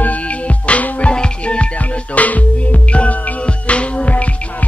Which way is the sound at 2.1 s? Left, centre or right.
Left.